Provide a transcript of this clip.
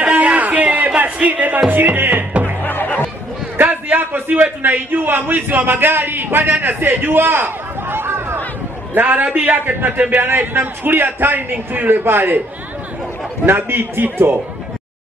Yake mashine mashine. Kazi yako siwe tunaijua, mwizi wa magari, kwani nani asiyejua? Na arabi yake tunatembea naye, tunamchukulia timing tu yule pale. Nabii Tito.